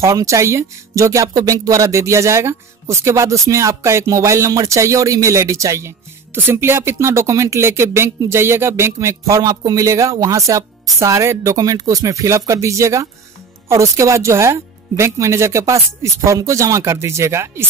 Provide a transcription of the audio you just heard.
Form चाहिए जो कि आपको बैंक द्वारा दे दिया जाएगा। उसके बाद उसमें आपका एक मोबाइल नंबर चाहिए और ईमेल आईडी चाहिए। तो सिंपली आप इतना डॉक्यूमेंट लेके बैंक जाइएगा, बैंक में एक फॉर्म आपको मिलेगा, वहां से आप सारे डॉक्यूमेंट को उसमें फिलअप कर दीजिएगा और उसके बाद जो है बैंक मैनेजर के पास इस फॉर्म को जमा कर दीजिएगा।